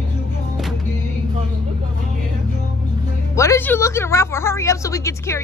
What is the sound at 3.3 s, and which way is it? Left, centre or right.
A woman's voice, centre.